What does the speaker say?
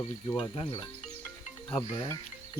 பிக்குவாக தான் கிடக்கு. அப்போ.